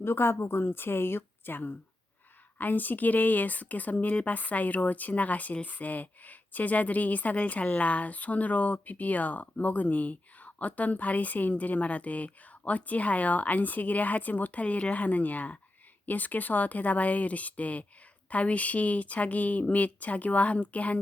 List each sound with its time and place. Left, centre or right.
0.0 s a woman's voice: left